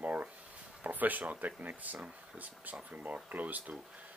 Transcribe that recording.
More professional techniques, it's something more close to